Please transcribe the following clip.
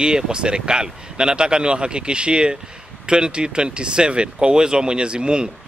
Kwa serikali, na nataka niwahakikishie 2027 kwa uwezo wa Mwenyezi Mungu.